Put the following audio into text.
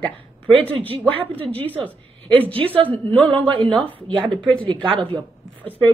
Pray to Jesus. What happened to Jesus? Is Jesus no longer enough? You have to pray to the God of your spirit.